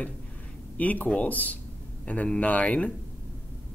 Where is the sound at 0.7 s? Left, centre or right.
Left.